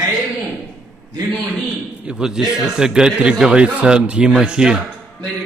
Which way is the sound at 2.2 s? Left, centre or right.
Centre.